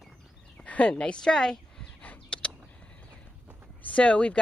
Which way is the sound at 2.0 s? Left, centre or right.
Centre.